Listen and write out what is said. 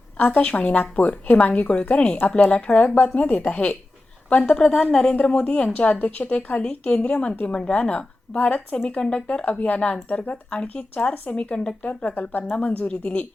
आकाशवाणी नागपूर, हेमांगी कुलकर्णी आपल्याला ठळक बातम्या देत आहे. पंतप्रधान नरेंद्र मोदी यांच्या अध्यक्षतेखाली केंद्रीय मंत्रिमंडळानं भारत सेमीकंडक्टर अभियानाअंतर्गत आणखी चार सेमीकंडक्टर प्रकल्पांना मंजुरी दिली.